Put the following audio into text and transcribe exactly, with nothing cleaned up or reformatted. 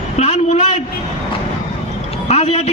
लहान मुलं आहेत. आज या.